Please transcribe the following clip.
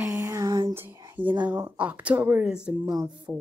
And you know, October is the month for